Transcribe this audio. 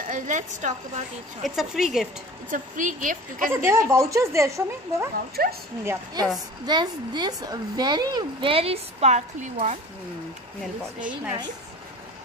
Let's talk about each one. It's a free gift. It's a free gift. You can There are vouchers there. Show me, Baba. Vouchers? Yeah. Yes. There's this very, very sparkly one. Nail polish. Very nice.